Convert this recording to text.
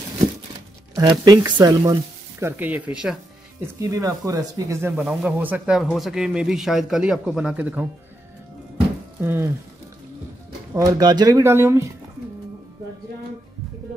है pink salmon करके ये फिश है। इसकी भी मैं आपको रेसिपी किस दिन बनाऊंगा, हो सकता है, हो सके मैं भी शायद कल ही आपको बना के दिखाऊं। और गाजरें भी डाली मम्मी?